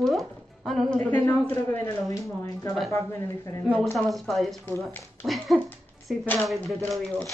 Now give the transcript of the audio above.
Ah, no, no es lo mismo. Es que no creo que viene lo mismo, en cada pack viene diferente. Me gusta más Espada y Escudo. Sinceramente te lo digo.